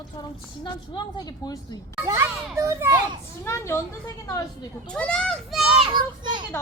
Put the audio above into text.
처럼 진한 주황색이 보일 수도 있고, 연두색! 진한 연두색이 나올 수도 있고, 또 초록색! 초록색이.